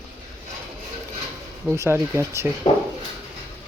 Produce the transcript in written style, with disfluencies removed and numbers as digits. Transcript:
બહુ સારી ભેંસ છે.